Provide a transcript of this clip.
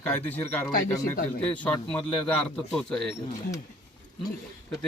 कायदेशीर कारवाई करण्यात येईल. ते शॉर्ट मधला याचा अर्थ तोच आहे याच्यातला. तर ते.